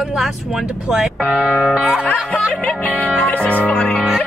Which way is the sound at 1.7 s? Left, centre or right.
Right.